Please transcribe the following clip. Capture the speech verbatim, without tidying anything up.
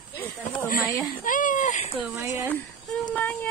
Lumayan. Lumayan. Lumayan.